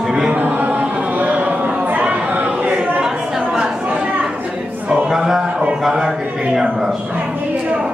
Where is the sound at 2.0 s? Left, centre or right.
Right.